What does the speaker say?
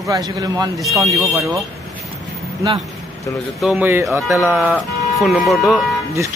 Pra ahise koile moikhan discount dibo paribo na. Chalo, to moi taila phone number to description.